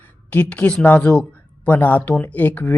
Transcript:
तितकीच नाजूक, पण आतून एक.